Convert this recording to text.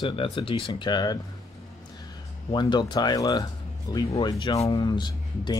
That's a decent card. Wendell Tyler, Leroy Jones, Dan.